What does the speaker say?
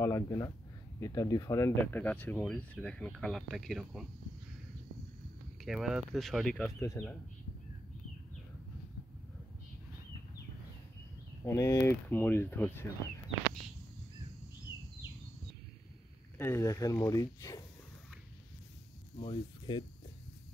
লাগবে না। এটা ডিফারেন্ট একটা গাছের মরিচ। দেখেন কালারটা কীরকম, ক্যামেরাতে সঠিক আসতেছে না। অনেক মরিচ ধরছে। এই দেখেন মরিচ, মরিচ ক্ষেত।